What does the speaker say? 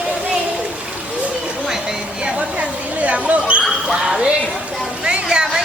ใหม่ใจเย็นๆบนแผ่นสีเหลืองลูก อย่าวิ่ง ไม่อย่าไม่